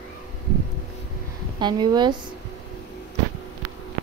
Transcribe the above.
And viewers,